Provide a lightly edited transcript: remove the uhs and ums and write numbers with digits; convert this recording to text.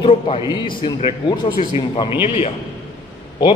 Otro país sin recursos y sin familia.